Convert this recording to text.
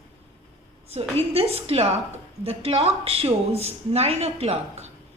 So in this clock, the clock shows 9 o'clock.